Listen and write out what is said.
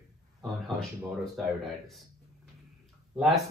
on Hashimoto's thyroiditis. Last